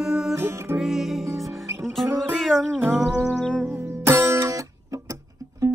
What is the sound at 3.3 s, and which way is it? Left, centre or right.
Music, centre.